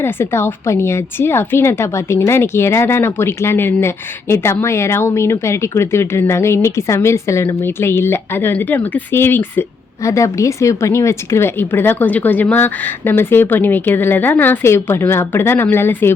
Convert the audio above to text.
ரசத்தை ஆஃப் பண்ணியாச்சு. அஃப்ரீனத்தா பார்த்தீங்கன்னா இன்றைக்கி எறா தான் நான் பொரிக்கலான்னு இருந்தேன். நேற்று அம்மா எறாவும் மீனும் பெரட்டி கொடுத்து விட்டுருந்தாங்க. இன்றைக்கி சமையல் செலவு நம்ம வீட்டில் இல்லை. அது வந்துட்டு நமக்கு சேவிங்ஸு. அதை அப்படியே சேவ் பண்ணி வச்சுக்கிருவேன். இப்படி தான் கொஞ்சம் கொஞ்சமாக நம்ம சேவ் பண்ணி வைக்கிறதுல தான் நான் சேவ் பண்ணுவேன். அப்படி தான் நம்மளால் சேவ்.